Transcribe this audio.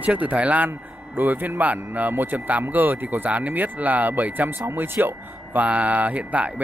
Chiếc từ Thái Lan, đối với phiên bản 1.8G thì có giá niêm yết là 760 triệu và hiện tại.